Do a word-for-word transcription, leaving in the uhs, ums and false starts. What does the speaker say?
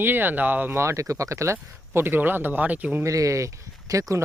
அந்த மாட்டுக்கு பக்கத்தில் போட்டுக்கிறவங்களா அந்த வாடைக்கு உண்மையிலேயே கேட்கும்னு.